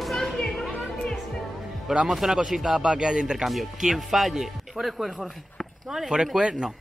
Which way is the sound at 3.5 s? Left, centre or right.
Centre.